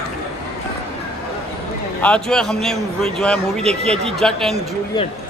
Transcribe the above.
आज जो है हमने जो है मूवी देखी है जी, जट एंड जूलियट।